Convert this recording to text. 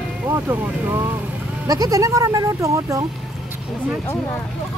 Oh, odong-odong. Lah ki dene ora melu odong-odong. Ora.